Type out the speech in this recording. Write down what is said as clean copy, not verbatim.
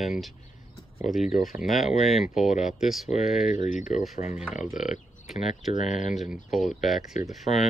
And whether you go from that way and pull it out this way, or you go from, you know, the connector end and pull it back through the front.